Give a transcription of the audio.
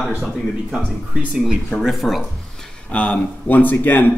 Something that becomes increasingly peripheral. Once again,